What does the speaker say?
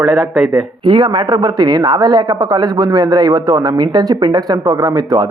ಒಳ್ಳೇದಾಗ್ತೈತೆ. ಈಗ ಮ್ಯಾಟ್ರಿಗೆ ಬರ್ತೀನಿ. ನಾವೆಲ್ಲ ಯಾಕಪ್ಪ ಕಾಲೇಜ್ ಬಂದ್ವಿ ಅಂದ್ರೆ, ಇವತ್ತು ನಮ್ಮ internship induction program ಇತ್ತು.